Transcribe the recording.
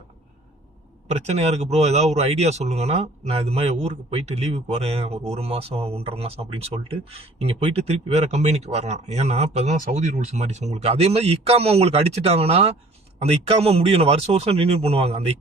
பிரச்சனையாக இருக்குது ப்ரோ, ஏதாவது ஒரு ஐடியா சொல்லுங்கன்னா, நான் இது மாதிரி ஊருக்கு போயிட்டு லீவுக்கு வரேன் ஒரு மாதம் 1.5 மாதம் அப்படின்னு சொல்லிட்டு நீங்கள் போயிட்டு திருப்பி வேறு கம்பெனிக்கு வரலாம். ஏன்னா இப்போ தான் சவுதி ரூல்ஸ் மாதிரி உங்களுக்கு. அதே மாதிரி இக்காமா உங்களுக்கு அடிச்சிட்டாங்கன்னா அந்த இக்காமா முடியணும், வருஷம் வருஷம் ரினியூ பண்ணுவாங்க. அந்த.